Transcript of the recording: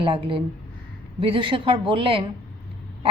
লাগলেন। বিধুশেখর বললেন,